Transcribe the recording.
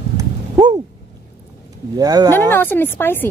Woo! Yellow. No, it's spicy.